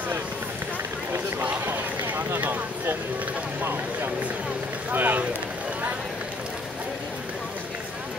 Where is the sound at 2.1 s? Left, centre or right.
Right.